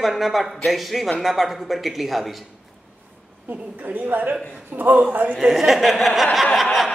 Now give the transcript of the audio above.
જયશ્રી વંદના પાઠક ઉપર કેટલી હાવી છે? ઘણી વાર બહુ હાવી થઈ જાય.